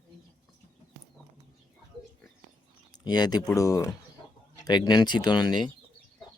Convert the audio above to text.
ఇదైతే ఇప్పుడు ప్రెగ్నెన్సీతో ఉంది.